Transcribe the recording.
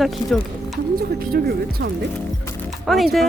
기저귀. 혼자가 기저귀를 왜 차는데? 아니 이제.